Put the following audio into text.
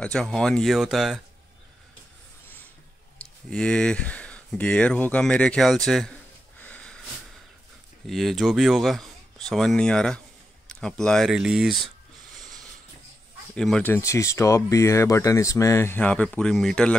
अच्छा, हॉर्न ये होता है, ये गियर होगा मेरे ख्याल से, ये जो भी होगा समझ नहीं आ रहा। Apply, release, emergency stop भी है बटन इसमें। यहाँ पे पूरी मीटर।